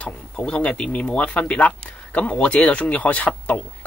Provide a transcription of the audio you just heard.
同普通嘅點面冇乜分別啦。咁我自己就中意開7度。